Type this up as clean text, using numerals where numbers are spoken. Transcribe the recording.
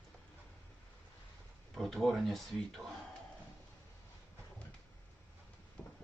Про творення світу.